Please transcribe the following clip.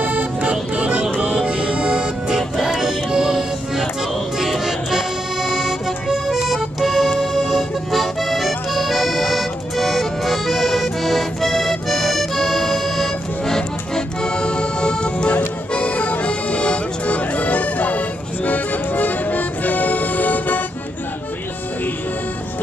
Друг другу руки и в дальний путь на долгие года.